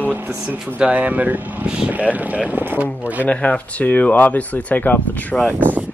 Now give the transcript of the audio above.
With the central diameter. Okay. We're gonna have to obviously take off the trucks.